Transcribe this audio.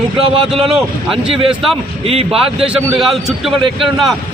ఉగ్రవాదులను అణచివేస్తాం. ఈ భారతదేశం నుండి కాదు, చుట్టుపక్కల ఎక్కడున్నా.